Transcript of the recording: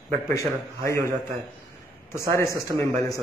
Blood pressure high हो जाता है, तो सारे सिस्टम इम्बैलेंस हो।